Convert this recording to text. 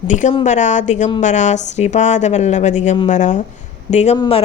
Digambara Digambara Sripada Vallabha Digambara Digambara.